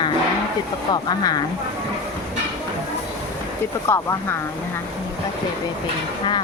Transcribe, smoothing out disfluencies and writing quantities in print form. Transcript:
ารจุดประกอบอาหาร จุดประกอบอาหารนะคะนี่ก็จะเป็นข้าว